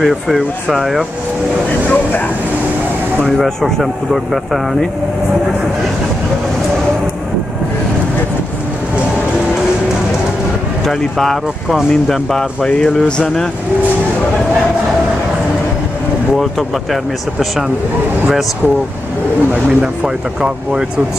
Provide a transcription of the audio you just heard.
Főutcája, amivel sosem tudok betelni. Teli bárokkal, minden bárba élő zene. A boltokba természetesen veszkó, meg mindenfajta cowboy cucc.